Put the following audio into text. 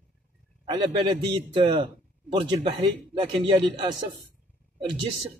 على بلدية برج البحري، لكن يا للأسف الجسر.